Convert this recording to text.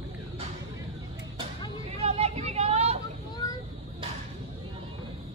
Here we go, Meg, here we go.